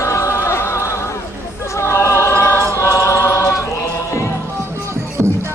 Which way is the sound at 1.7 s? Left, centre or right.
Left.